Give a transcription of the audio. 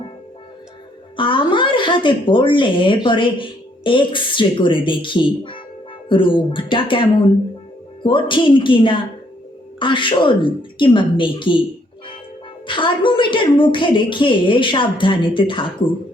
আমার হাতে পড়লে পরে এক্স রে করে দেখি রোগটা কেমন, কঠিন কিনা, আসল কিংবা মেকি। থার্মোমিটার মুখে রেখে সাবধানেতে থাকুক।